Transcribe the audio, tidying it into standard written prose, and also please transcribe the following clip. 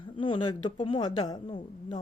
Ну, воно як допомога, да, ну, на.